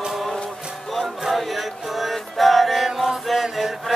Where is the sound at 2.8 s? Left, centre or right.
Centre.